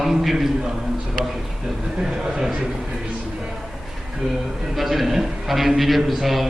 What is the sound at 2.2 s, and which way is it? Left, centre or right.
Speech, centre.